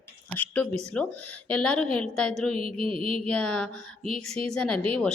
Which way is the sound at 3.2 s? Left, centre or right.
Centre.